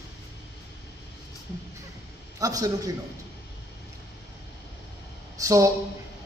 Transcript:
Absolutely not. So,